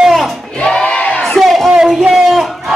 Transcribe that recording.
Yeah! Say oh yeah!